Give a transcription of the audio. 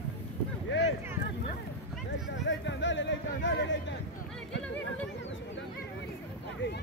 Bien. Leitan, Leitan, dale, Leitan, dale, Leitan.